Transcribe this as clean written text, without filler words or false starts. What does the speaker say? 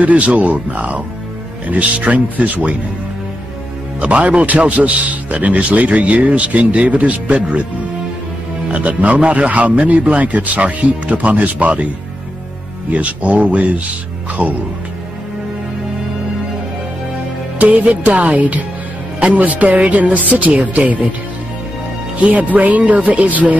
Is old now, and his strength is waning. The Bible tells us that in his later years King David is bedridden, and that no matter how many blankets are heaped upon his body, he is always cold. David died and was buried in the city of David. He had reigned over Israel.